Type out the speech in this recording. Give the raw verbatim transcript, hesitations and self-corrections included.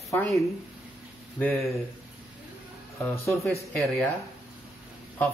Find the uh, surface area of.